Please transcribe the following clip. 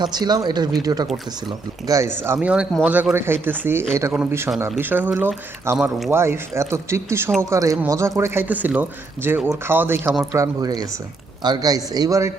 খাচ্ছিলাম, এটার ভিডিওটা করতেছিলাম। গাইস, আমি অনেক মজা করে খাইতেছি, এটা কোনো বিষয় না। বিষয় হলো আমার ওয়াইফ এত তৃপ্তি সহকারে মজা করে খাইতেছিল যে ওর খাওয়া দেখে আমার প্রাণ ভরে গেছে। আর গাইস, এইবার।